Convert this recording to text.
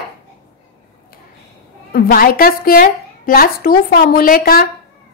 Y का square plus 2 फॉर्मूले का।